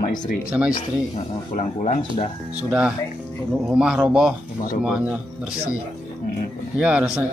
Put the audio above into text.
Istri. Sama istri. Pulang-pulang sudah. Sudah rumah roboh, semuanya bersih. Ya, rasa.